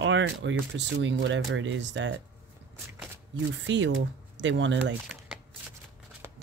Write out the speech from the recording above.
Aren't, or you're pursuing whatever it is that you feel they want to like.